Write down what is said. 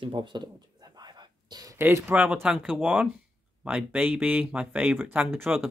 I don't want to do them either. Here's Bravo Tanker 1, my baby, my favourite tanker truck.